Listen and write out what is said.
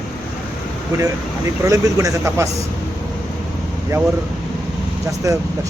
गुन्हे आणि प्रलंबित गुन्ह्याचा तपास यावर जास्त लक्ष.